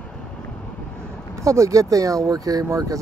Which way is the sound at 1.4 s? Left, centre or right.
Right.